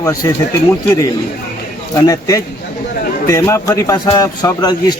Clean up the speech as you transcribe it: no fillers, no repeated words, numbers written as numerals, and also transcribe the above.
વર્ષે છે તે મુલતવી રહેલી અને તેમાં ફરી પાછા સબ રજિસ્ટર.